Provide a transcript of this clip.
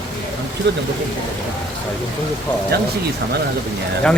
한 키로 정도 보면 됩니다. 자, 이건 종류파. 양식이 4만 원 하거든요.